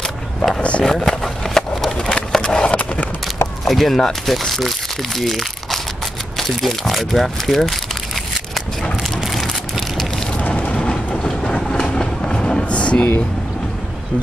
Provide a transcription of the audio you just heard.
Box here. Again, not fixed, so it should be an autograph here. Let's see.